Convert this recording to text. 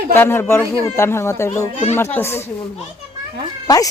তানহার বড় ফুফু তানহার মাথায় লোক কোন মারতেছে। পাইছে।